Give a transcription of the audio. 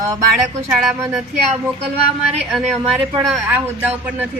બાળકો શાળામાં નથી મોકલવા અમારે અને અમારે પણ આ હોદ્દા ઉપર નથી.